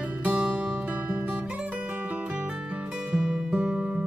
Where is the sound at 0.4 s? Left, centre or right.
Right.